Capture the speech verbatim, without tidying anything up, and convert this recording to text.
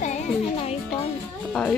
Ừ.